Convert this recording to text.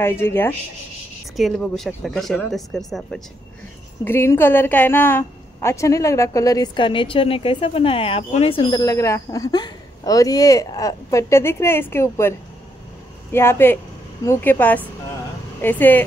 काळजी घ्या. स्केल बघू शकता कसे आहेत तस्कर सापाचे. ग्रीन कलर का है ना, अच्छा नहीं लग रहा कलर इसका. नेचर ने कैसा बनाया है, आपको नहीं सुंदर लग रहा? और ये पट्टा दिख रहा है इसके ऊपर, यहाँ पे मुंह के पास ऐसे.